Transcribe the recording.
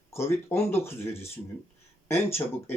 Covid-19 virüsünün en çabuk